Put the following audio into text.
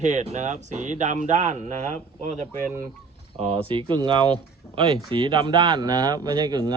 เทจนะครับ สีดำด้านนะครับ ก็จะเป็น สีกึ่งเงาเอ้ยสีดำด้านนะครับ ไม่ใช่กึ่งเงา